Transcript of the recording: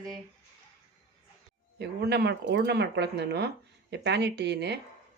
ಈಗ ಹೂರ್ಣ ಮಾಡ್ಕೊಳಕ್ಕೆ ನಾನು ಪ್ಯಾನ್ ಇಟ್ಟಿದ್ದೀನಿ.